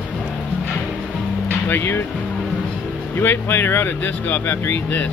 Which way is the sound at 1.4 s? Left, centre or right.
Left.